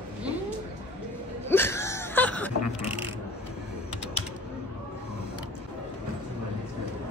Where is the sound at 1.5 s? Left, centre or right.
Centre.